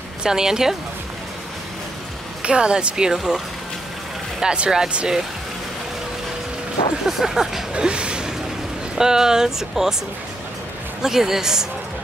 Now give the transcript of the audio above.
Down the end here. God, that's beautiful. That's rad too. Oh, that's awesome. Look at this.